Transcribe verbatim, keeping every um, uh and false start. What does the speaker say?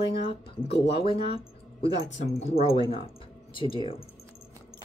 Up, glowing up. We got some growing up to do.